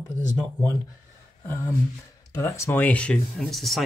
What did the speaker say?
But there's not one. But that's my issue, and it's the same.